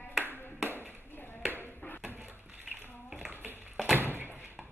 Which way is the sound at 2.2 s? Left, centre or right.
Right.